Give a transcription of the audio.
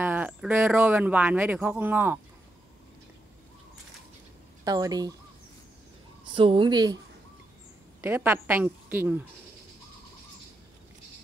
โรยๆหวานๆไว้เดี๋ยวเขาก็งอก โตดี สูงดี เดี๋ยวก็ตัดแต่งกิ่ง